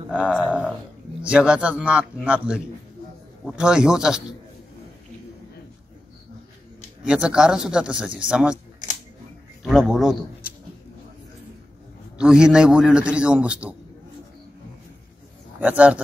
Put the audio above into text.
जगाचाच नातलगी कुठं ह्योच असतो. याचं कारण सुद्धा तसंच आहे. समाज तुला बोलवतो, तूही नाही बोलवलं तरी जाऊन बसतो. याचा अर्थ.